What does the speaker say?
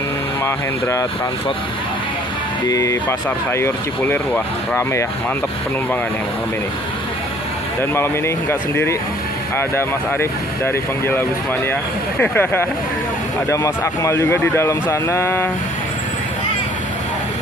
Mahendra Transport di Pasar Sayur Cipulir. Wah, rame ya, mantap penumpangannya malam ini. Dan malam ini nggak sendiri, ada Mas Arief dari Penggila Busmania. Ada Mas Akmal juga di dalam sana.